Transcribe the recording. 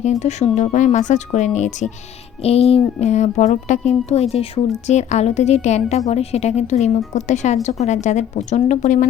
কিন্তু সুন্দর করে মাসাজ করে নিয়েছি। এই বরফটা কিন্তু এই যে সূর্যের আলোতে যে ট্যানটা পড়ে সেটা কিন্তু রিমুভ করতে সাহায্য করে। আর যাদের প্রচণ্ড পরিমাণে